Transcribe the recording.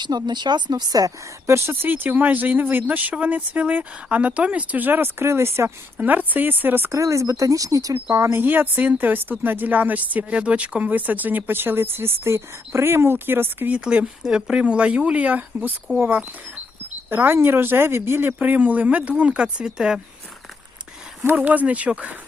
Одночасно все. Першоцвітів майже і не видно, що вони цвіли, а натомість вже розкрилися нарциси, розкрились ботанічні тюльпани, гіацинти ось тут на діляночці рядочком висаджені, почали цвісти, примулки розквітли, примула Юлія Бускова, ранні рожеві, білі примули, медунка цвіте, морозничок.